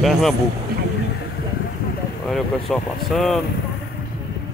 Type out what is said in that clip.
Pernambuco. Olha o pessoal passando.